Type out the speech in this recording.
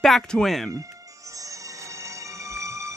Back to him.